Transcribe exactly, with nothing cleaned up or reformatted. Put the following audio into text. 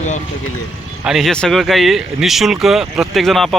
आणि हे सगळं काही निशुल्क, प्रत्येकजण आपा.